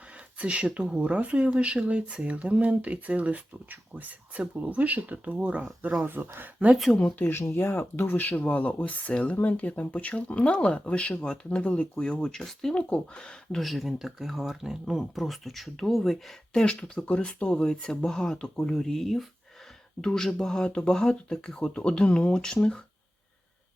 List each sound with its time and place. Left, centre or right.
0.1 s speech: right
6.1 s speech: right
7.2 s speech: left; by 12.7 s centre
12.7 s speech: centre
13.6 s speech: centre
16.5 s speech: centre